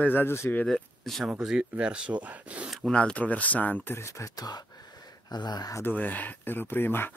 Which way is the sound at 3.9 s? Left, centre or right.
Left.